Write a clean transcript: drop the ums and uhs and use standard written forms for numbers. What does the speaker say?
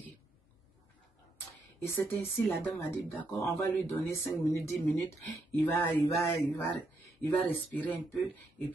Et c'est ainsi, la dame a dit, d'accord, on va lui donner 5 minutes, 10 minutes, il va respirer un peu. Et